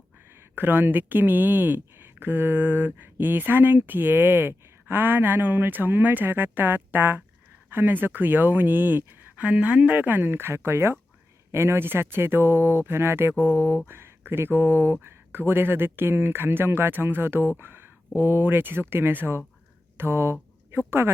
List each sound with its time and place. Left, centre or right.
0.3 s speech: right
9.4 s speech: right
17.6 s a sound: right
18.2 s speech: right